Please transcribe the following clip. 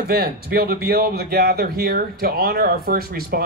Event to be able to gather here to honor our first responders.